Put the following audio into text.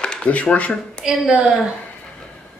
Dishwasher? In the.